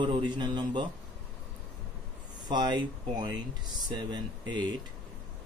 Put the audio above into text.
Original number 5.78.